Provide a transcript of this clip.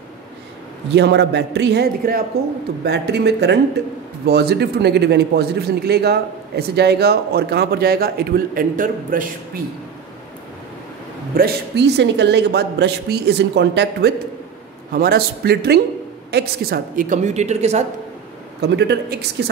ये हमारा बैटरी है, दिख रहा है आपको। तो बैटरी में current positive to negative, यानी पॉजिटिव से निकलेगा, ऐसे जाएगा और कहाँ पर जाएगा, it will enter brush P। Brush P से निकलने के बाद brush P is in contact with हमारा split ring x के साथ, ये कम्यूटेटर के साथ, कम्यूटेटर एक्स के साथ।